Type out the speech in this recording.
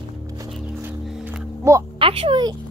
Well, actually,